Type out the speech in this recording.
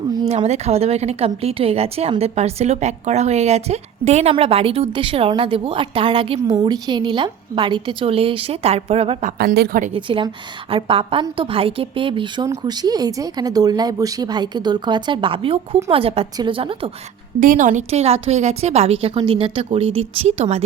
আমাদের খাওয়া দাওয়া এখানে কমপ্লিট হয়ে গেছে, আমাদের পার্সেলও প্যাক করা হয়ে গেছে। দেন আমরা বাড়ির উদ্দেশ্যে রওনা দেবো, আর তার আগে মৌরি খেয়ে নিলাম। বাড়িতে চলে এসে তারপর আবার পাপানদের ঘরে গেছিলাম। আর পাপান তো ভাইকে পেয়ে ভীষণ খুশি, এই যে এখানে দোলনায় বসিয়ে ভাইকে দোল খাওয়াচ্ছে, আর বাবিও খুব মজা পাচ্ছিল জানো তো। দেন অনেকটাই রাত হয়ে গেছে, বাবিকে এখন ডিনারটা করিয়ে দিচ্ছি। তোমাদের।